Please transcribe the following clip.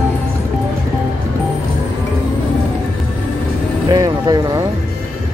Damn, no cayó nada.